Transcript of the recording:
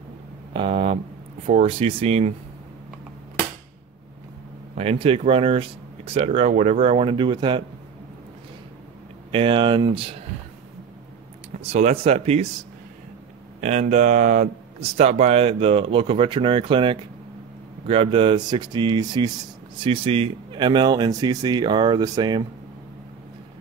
For CCing my intake runners, etc., whatever I want to do with that. And so that's that piece. And stop by the local veterinary clinic, grabbed a 60 cc, ml and cc are the same.